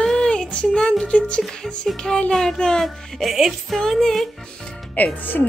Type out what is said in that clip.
İçinden düdük çıkan şekerlerden. Efsane. Evet, şimdi.